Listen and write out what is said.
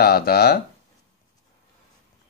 Da.